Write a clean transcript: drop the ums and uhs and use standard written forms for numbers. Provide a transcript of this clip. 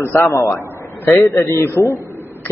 Saama waan ta'ee dhaniifuu.